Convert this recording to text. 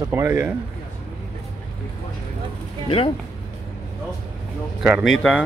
A comer allá, ¿eh? Mira. Carnita.